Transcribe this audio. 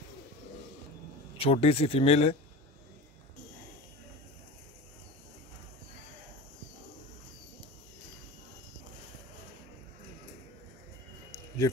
छोटी सी फीमेल है। ये।